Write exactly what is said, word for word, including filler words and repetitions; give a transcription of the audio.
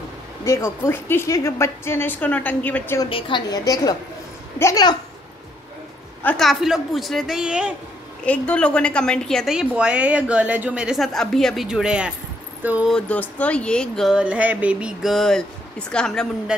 देखो कुछ किसी के बच्चे ने इसको नौटंकी बच्चे को देखा नहीं है, देख लो देख लो। और काफ़ी लोग पूछ रहे थे, ये एक दो लोगों ने कमेंट किया था ये बॉय है या गर्ल है, जो मेरे साथ अभी अभी जुड़े हैं। तो दोस्तों ये गर्ल है, बेबी गर्ल। इसका हमने मुंडन।